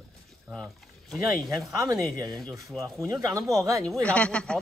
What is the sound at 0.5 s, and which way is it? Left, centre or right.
Speech, centre.